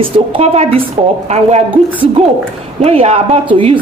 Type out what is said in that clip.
Is to cover this up and we are good to go. When you are about to use.